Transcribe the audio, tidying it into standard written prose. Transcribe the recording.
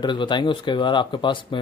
Address बताएंगे, उसके बाद आपके पास।